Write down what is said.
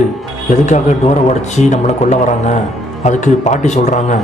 எதுக்காக டோரை உடச்சி நம்மளை கொல்ல வராங்க? அதுக்கு பாட்டி சொல்கிறாங்க.